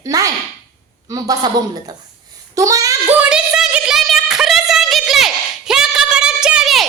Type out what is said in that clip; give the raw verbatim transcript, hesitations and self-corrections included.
नाही मग बसा बोंबलत आता. तुम्हाला गोडीत सांगितलंय, मी खरं सांगितलंय, ह्या कपाटात चावी आहे.